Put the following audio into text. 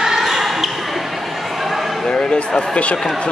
There it is, official completion.